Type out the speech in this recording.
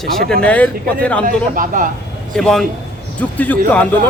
সেটা ন্যায়ের পথের আন্দোলন এবং যুক্তিযুক্ত আন্দোলন।